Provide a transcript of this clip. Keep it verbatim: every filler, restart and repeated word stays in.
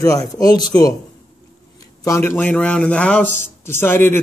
Drive, old school. Found it laying around in the house, decided